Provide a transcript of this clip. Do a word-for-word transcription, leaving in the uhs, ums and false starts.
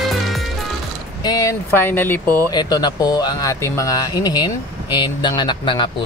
And finally po, ito na po ang ating mga inahin and nanganak na nga po.